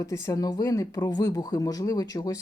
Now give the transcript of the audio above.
Новини про вибухи, можливо, чогось.